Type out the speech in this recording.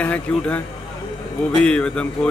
हैं, क्यूट हैं, वो भी एकदम।